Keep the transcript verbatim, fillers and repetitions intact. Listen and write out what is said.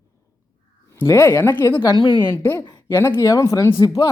இல்லையா? எனக்கு எது கன்வீனியன்ட்டு, எனக்கு எவன் ஃப்ரெண்ட்ஷிப்போ.